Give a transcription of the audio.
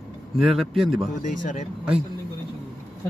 Nire-rep yan, di ba? 2 days sa rep. Ay. Isang linggo rin siguro.